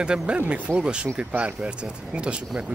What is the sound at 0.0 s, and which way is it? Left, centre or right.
Speech, centre.